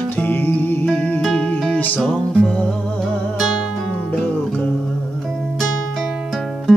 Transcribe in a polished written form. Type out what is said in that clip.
Thì son vắng đâu cần.